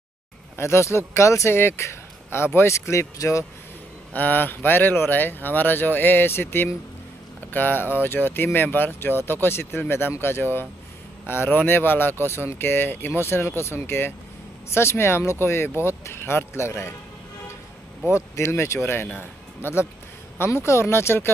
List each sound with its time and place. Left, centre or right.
0.6 s speech: left
4.1 s speech: left
18.1 s speech: left